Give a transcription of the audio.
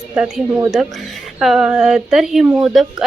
असतात हे मोदक. तर हे मोदक.